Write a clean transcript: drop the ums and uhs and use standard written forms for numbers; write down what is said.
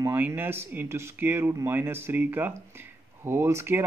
Minus into square root -3 का whole square.